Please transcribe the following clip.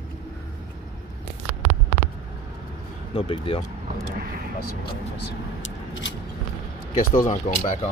No big deal. Guess those aren't going back on.